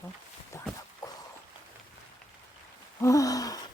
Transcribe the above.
놔놓고.